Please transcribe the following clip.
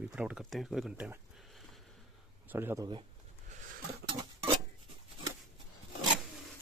फटाफट करते हैं, एक घंटे में 7:30 हो गए।